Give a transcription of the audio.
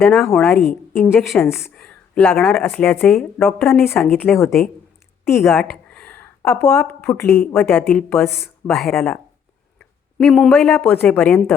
वेदना होणारी इंजेक्शन्स लागणार असल्याचे डॉक्टरांनी सांगितले होते. ती गाठ आपोआप फुटली व त्यातील पस बाहेर आला. मी मुंबईला पोचेपर्यंत.